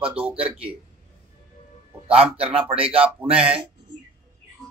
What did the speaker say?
होकर के काम करना पड़ेगा। पुनः।